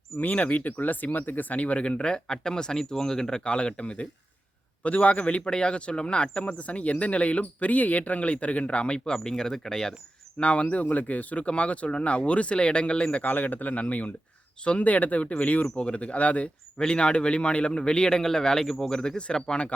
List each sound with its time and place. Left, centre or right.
0.2 s speech: left
9.1 s speech: centre
10.4 s speech: left
13.2 s a man's voice: left
16.7 s speech: left